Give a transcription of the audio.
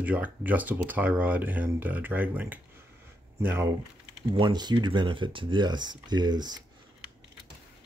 Adjustable tie rod and drag link. Now, one huge benefit to this is